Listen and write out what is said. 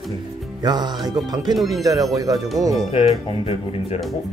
야, 이거 방패노린재라고 해가지고. 방패 광대 노린재라고.